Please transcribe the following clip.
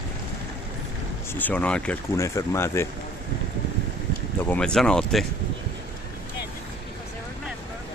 Ci sono anche alcune fermate dopo mezzanotte.